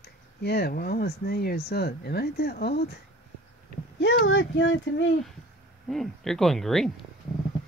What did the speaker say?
Yeah, we're almost 9 years old. Am I that old? You look young to me. You're going green.